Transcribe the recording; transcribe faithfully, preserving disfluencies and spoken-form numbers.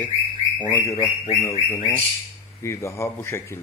Ona görə bu mövzunu bir daha bu şəkildə.